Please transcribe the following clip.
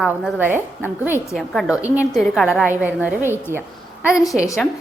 ആവുന്നത് വരെ നമുക്ക് വെയിറ്റ് ചെയ്യാം. കണ്ടോ, ഇങ്ങനത്തെ ഒരു കളറായി വരുന്നവരെ വെയിറ്റ് ചെയ്യാം. അതിനുശേഷം